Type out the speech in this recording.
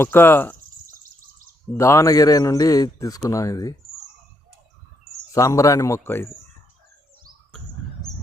మొక్క దావణగిరి నుండి తీసుకున్నాం. ఇది సాంబ్రాణి మొక్క ఇది.